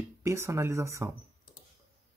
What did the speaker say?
Personalização.